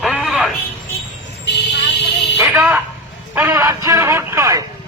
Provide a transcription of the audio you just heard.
বন্ধুগণ, এটা কোন রাজ্যের ভোট নয়।